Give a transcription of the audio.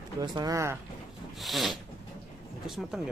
2,5. Itu semeteng ya.